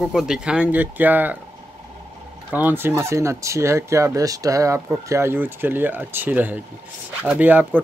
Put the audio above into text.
को दिखाएंगे क्या कौन सी मशीन अच्छी है, क्या बेस्ट है, आपको क्या यूज के लिए अच्छी रहेगी। अभी आपको।